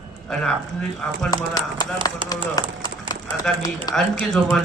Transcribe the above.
आणि आपण मला आमदार बनवलं. आता मी आणखी जोमाने.